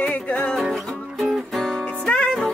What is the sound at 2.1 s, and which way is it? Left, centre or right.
Music, centre.